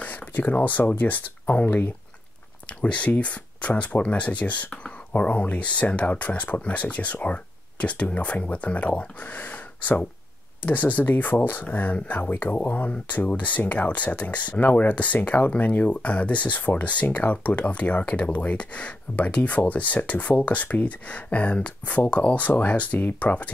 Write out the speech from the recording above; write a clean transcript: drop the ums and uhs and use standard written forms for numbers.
But you can also just only receive transport messages or only send out transport messages or just do nothing with them at all. So this is the default, and now we go on to the sync out settings. Now we're at the sync out menu. This is for the sync output of the RK008. By default it's set to Volca speed, and Volca also has the property